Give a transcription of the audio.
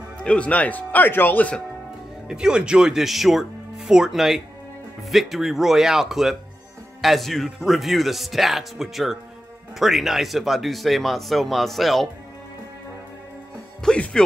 It was nice. All right, y'all, listen. If you enjoyed this short Fortnite Victory Royale clip, as you review the stats, which are pretty nice if I do say so myself, please feel